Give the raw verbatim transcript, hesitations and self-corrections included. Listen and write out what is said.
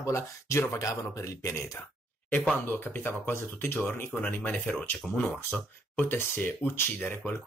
Girovagavano per il pianeta e quando capitava quasi tutti i giorni che un animale feroce come un orso potesse uccidere qualcuno.